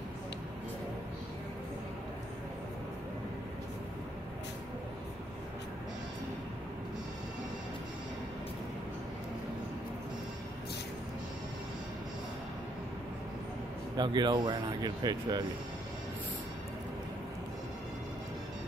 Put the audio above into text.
Y'all get over and I'll get a picture of you.